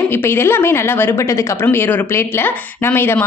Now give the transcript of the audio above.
இப்போ இதெல்லாமே நல்லா வறுபட்டதுக்கு அப்புறம் வேறொரு பிளேட்டில் நம்ம இதை